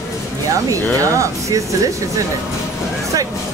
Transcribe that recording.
Yummy, yum. See, it's delicious, isn't it? It's like